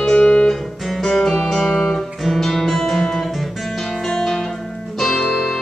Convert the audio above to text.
(no speech)